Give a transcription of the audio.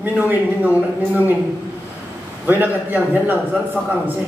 Minungin, minungin. Vawiina ka ti ang hian nang chuan fak ang che.